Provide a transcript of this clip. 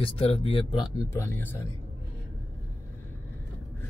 इस तरफ भी है पुरानी है सारी।